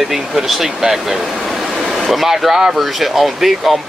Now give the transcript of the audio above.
They've even put a seat back there. But my drivers on big